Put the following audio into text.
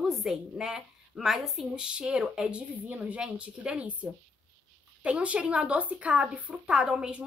Usei, né? Mas assim, o cheiro é divino, gente, que delícia. Tem um cheirinho adocicado e frutado ao mesmo